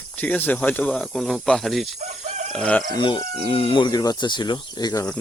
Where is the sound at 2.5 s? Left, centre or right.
Centre.